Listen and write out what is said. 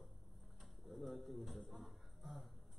Yala things.